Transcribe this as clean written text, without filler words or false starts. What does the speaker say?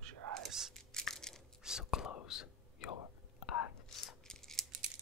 Your eyes. So close your eyes.